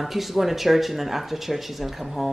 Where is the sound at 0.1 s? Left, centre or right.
Centre.